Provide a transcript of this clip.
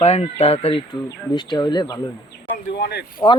পারেন তাড়াতাড়ি একটু বৃষ্টি হইলে ভালো হইবে।